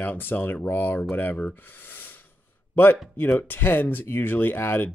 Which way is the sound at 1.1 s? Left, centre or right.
Left.